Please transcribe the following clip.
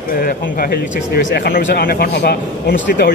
সংঘ সেই সৃষ্টি হৈছে, এখনৰ পিছত আন এখন সভা অনুষ্ঠিত হৈ।